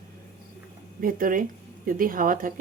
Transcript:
ভেতরে যদি হাওয়া থাকে।